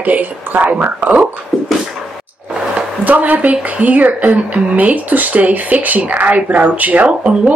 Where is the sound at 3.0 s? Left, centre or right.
Right.